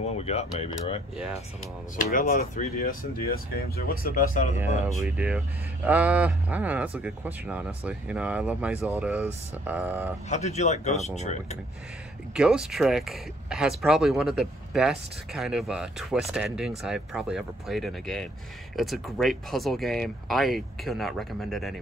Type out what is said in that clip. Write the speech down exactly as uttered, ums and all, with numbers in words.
One we got, maybe, right? Yeah, something along those lines. So we got a lot of three D S and D S games there. What's the best out of the bunch? yeah, we do. Uh, I don't know. That's a good question, honestly. You know, I love my Zeldas. Uh, How did you like Ghost Trick? Ghost Trick has probably one of the best kind of uh, twist endings I've probably ever played in a game. It's a great puzzle game. I cannot recommend it any.